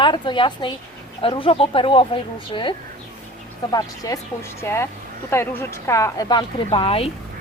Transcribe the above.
Bardzo jasnej, różowo-perłowej róży. Zobaczcie, spójrzcie. Tutaj różyczka Bantry Bay.